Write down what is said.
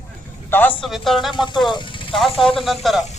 Toss ವಿತರಣೆ ಮತ್ತು toss ಆದ ನಂತರ.